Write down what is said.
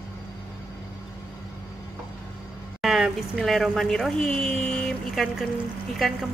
Nah, bismillahirrahmanirrahim. Ikan.